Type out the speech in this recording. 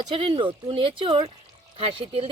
বছরের নতুন এঁচোড় খাসি তেল।